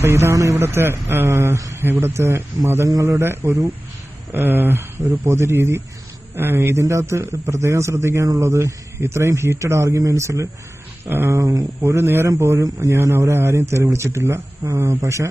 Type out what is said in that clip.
ഇതാണ് ഇവിടുത്തെ മതങ്ങളുടെ ഒരു പൊതുരീതി. ഇതിന്റെ അകത്ത് പ്രത്യേകം ശ്രദ്ധിക്കാനുള്ളത്, ഇത്രയും ഹീറ്റഡ് ആർഗ്യുമെന്റ്സിൽ ഒരു നേരം പോലും ഞാൻ അവരെ ആരെയും തെറി വിളിച്ചിട്ടില്ല. പക്ഷെ.